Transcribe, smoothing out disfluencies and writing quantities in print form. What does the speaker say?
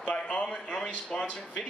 By Army-sponsored video.